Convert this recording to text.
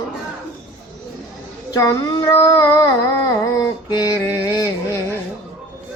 চন্দ্র কে রে।